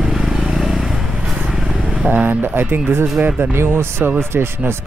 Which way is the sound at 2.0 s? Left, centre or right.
Right.